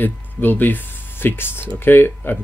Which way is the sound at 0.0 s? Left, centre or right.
Left.